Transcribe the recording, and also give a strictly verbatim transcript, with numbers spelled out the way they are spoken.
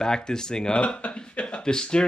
back this thing up. Yeah. The steering